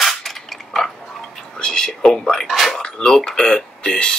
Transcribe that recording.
Position. Oh my god, look at this.